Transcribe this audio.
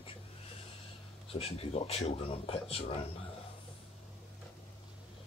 Especially if you've got children and pets around.